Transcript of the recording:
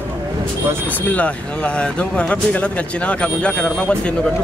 Bismillah, Allah duuba rabbii galata galchinaa ka guyyaa kana armaa wanti nu gadhu.